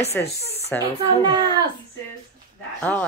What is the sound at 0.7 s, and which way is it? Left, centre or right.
Speech, centre.